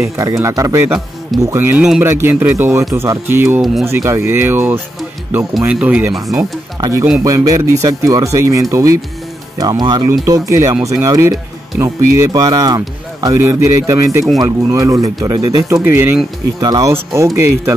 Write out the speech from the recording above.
Descarguen la carpeta, buscan el nombre aquí entre todos estos archivos, música, videos, documentos y demás, ¿no? Aquí, como pueden ver, dice activar seguimiento VIP. Ya vamos a darle un toque, le damos en abrir y nos pide para abrir directamente con alguno de los lectores de texto que vienen instalados o que